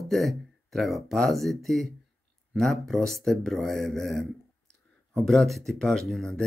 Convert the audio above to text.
Ovde treba paziti na proste brojeve. Obratiti pažnju na